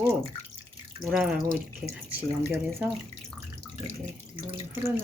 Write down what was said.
물하고 이렇게 같이 연결해서 이렇게 물 흐르는.